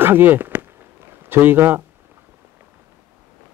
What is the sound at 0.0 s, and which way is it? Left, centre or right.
Speech, right.